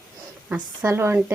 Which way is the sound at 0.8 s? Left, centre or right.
Right.